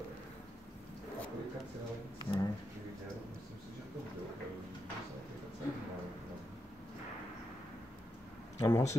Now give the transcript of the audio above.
Aplikaci na lednici jsem taky viděl, myslím si, že to bylo, líbí se aplikace na A mohl si.